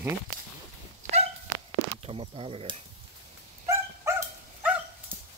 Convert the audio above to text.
Come up out of there.